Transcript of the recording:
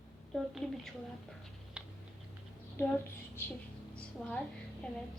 Dörtlü bir çorap. Dört çift var. Evet.